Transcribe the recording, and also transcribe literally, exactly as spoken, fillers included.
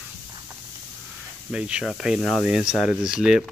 Made sure I painted all the inside of this lip.